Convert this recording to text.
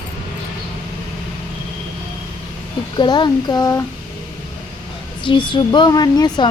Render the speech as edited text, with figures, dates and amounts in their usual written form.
ఇక్కడ ఇంకా శ్రీ సుబ్రహ్మణ్య స్వామి.